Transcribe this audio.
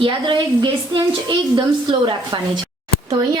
યાદ રહે, ગેસની આંચ એકદમ સ્લો રાખવાની છે. તો અહીંયા.